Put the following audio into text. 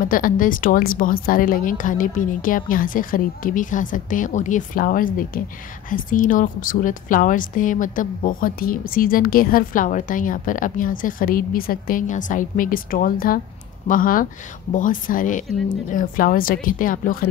मतलब अंदर स्टॉल्स बहुत सारे लगे हैं खाने पीने के, आप यहाँ से ख़रीद के भी खा सकते हैं। और ये फ्लावर्स देखें, हसीन और ख़ूबसूरत फ्लावर्स थे, मतलब बहुत ही सीज़न के हर फ्लावर था यहाँ पर, आप यहाँ से ख़रीद भी सकते हैं। यहाँ साइड में एक स्टॉल था, वहाँ बहुत सारे फ्लावर्स रखे थे, आप लोग।